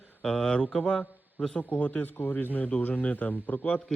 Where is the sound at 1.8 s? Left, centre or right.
Left.